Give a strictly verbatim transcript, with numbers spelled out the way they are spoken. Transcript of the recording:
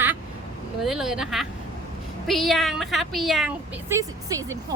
ดูได้เลยนะคะ ปียางนะคะ ปียางปีสี่สิบหก